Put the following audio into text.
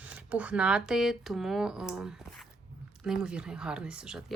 Пухнатий, тому неймовірний гарний сюжет. Я